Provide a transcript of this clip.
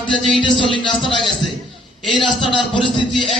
যে ইটের সলিং রাস্তাটা গেছে, এই রাস্তাটার পরিস্থিতি।